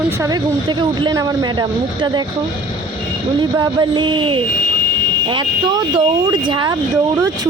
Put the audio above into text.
সবে ঘুম থেকে উঠলেন আমার ম্যাডাম, মুখটা দেখো, বলি বাবালে, এত দৌড় ঝাঁপ দৌড়।